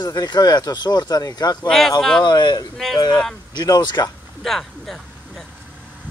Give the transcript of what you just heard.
Znate ni kakva je to sorta, ni kakva je, a uglavnom je džinovska. Da.